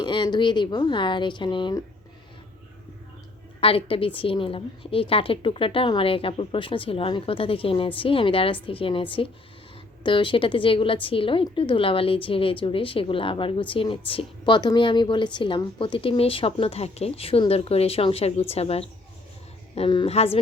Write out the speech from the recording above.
ধুয়ে দিব। আর এখানে আরেকটা বিছিয়ে নিলাম। এই কাঠের টুকরাটা আমার এক আপুর প্রশ্ন ছিল আমি কোথা থেকে এনেছি, আমি দারাজ থেকে এনেছি। তো সেটাতে যেগুলো ছিল একটু ধুলাবালি ঝেড়ে ঝুড়ে সেগুলো আবার গুছিয়ে নিচ্ছি। প্রথমে আমি বলেছিলাম প্রতিটি মেয়ের স্বপ্ন থাকে সুন্দর করে সংসার গুছাবার। হাজব্যান্ড।